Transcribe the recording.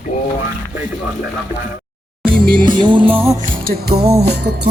ไม่มีเลี้ยวล้อจะโกหกก็ขอ